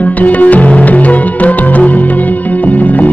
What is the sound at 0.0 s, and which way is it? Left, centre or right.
Music, left.